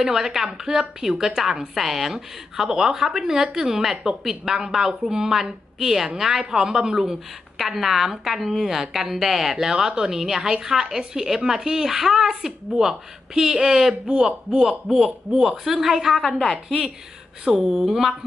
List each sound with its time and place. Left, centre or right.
0.0 s a woman's voice: centre
14.7 s a woman's voice: centre
16.2 s a woman's voice: centre
16.6 s a woman's voice: centre